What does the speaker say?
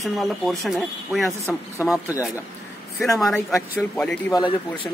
वाला पोर्शन है वो यहाँ से समाप्त हो जाएगा। फिर हमारा एक एक्चुअल पॉलिटी वाला जो पोर्शन।